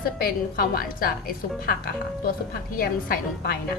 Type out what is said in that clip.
จะเป็นความหวานจากไอซุปผักอะค่ะ ตัวซุปผักที่แยมใส่ลงไปนะ